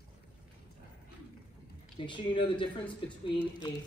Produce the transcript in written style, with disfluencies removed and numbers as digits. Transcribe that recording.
Make sure you know the difference between a